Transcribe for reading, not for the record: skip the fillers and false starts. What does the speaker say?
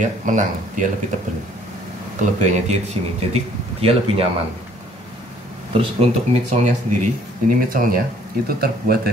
Menang, dia lebih tebal. Kelebihannya dia di sini, jadi dia lebih nyaman. Terus untuk midsole-nya sendiri, ini midsole-nya itu terbuat dari